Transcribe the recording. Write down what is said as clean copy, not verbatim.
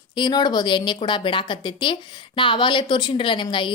ಈಗ ನೋಡ್ಬೋದು, ಎಣ್ಣೆ ಕೂಡ ಬಿಡಾಕತ್ತೈತಿ. ನಾ ಆವಾಗಲೇ ತೋರ್ಸಿನ್ರಲ್ಲ ನಿಮ್ಗೆ.